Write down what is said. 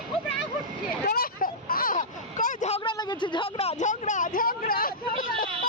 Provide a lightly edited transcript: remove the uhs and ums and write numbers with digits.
খুব রাগ হচ্ছে। কই ঝগড়া লেগেছে, ঝগড়া ঝগড়া ঝগড়া।